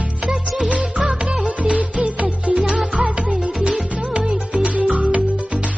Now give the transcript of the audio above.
सच ही तो कहती थी सखियां फंसेगी तो एक दिन।